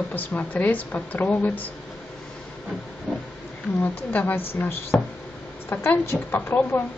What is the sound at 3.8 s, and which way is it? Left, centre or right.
Speech, left.